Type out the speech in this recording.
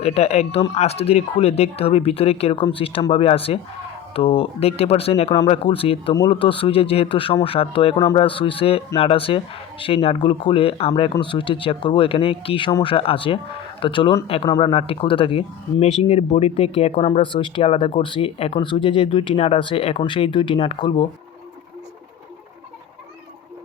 এটা একদম আস্তে ধীরে খুলে দেখতে হবে ভিতরে কীরকম সিস্টেমভাবে আছে। তো দেখতে পারছেন এখন আমরা খুলছি। তো মূলত সুইচে যেহেতু সমস্যা, তো এখন আমরা সুইচে নাট আছে, সেই নাটগুলো খুলে আমরা এখন সুইচটি চেক করব এখানে কি সমস্যা আছে। তো চলুন এখন আমরা নাটটি খুলতে থাকি। মেশিনের বডি থেকে এখন আমরা সুইচটি আলাদা করছি। এখন সুইচে যে দুইটি নাট আছে এখন সেই দুইটি নাট খুলবো।